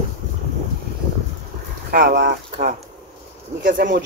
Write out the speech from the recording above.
Cavacca. Mica siamo.